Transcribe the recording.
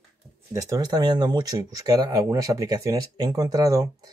Después de estar mirando mucho y buscar algunas aplicaciones, he encontrado